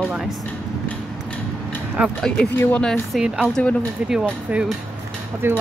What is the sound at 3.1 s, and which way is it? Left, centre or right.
Speech, centre.